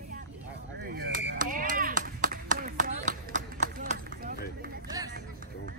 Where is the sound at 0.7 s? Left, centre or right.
Right.